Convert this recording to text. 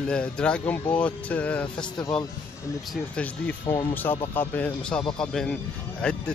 ال Dragon Boat Festival اللي بصير تجديف هون، مسابقة بين عده.